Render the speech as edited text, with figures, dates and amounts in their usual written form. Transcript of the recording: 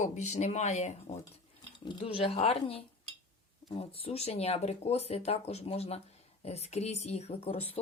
Більш немає. От, дуже гарні. От, сушені абрикоси, також можна скрізь їх використовувати.